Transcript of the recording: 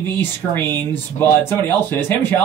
screens, but somebody else is. Hey, Michelle.